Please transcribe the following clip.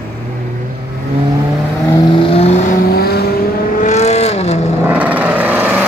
(no speech)